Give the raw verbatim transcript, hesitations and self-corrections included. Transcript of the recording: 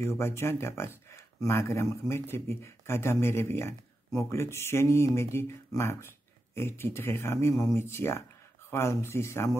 ჯანდაბას, მაგრამ ღმერთები გადამერევიან. მოკლედ, შენი იმედი მაქვს. ერთი დღე-ღამე მომიცია. ხვალ მზის.